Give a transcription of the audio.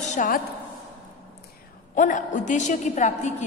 पश्चात उन उद्देश्यों की प्राप्ति के।